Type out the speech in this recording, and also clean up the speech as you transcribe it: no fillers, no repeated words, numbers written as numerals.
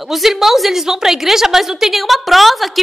Os irmãos, eles vão para a igreja, mas não tem nenhuma prova que